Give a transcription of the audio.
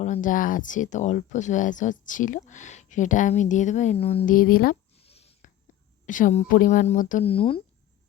যা আছে। তো অল্প সয়া সস ছিল, সেটা আমি দিয়ে দেবো। নুন দিয়ে দিলাম পরিমাণ মতো নুন।